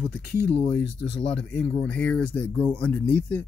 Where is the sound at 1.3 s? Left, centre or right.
Centre.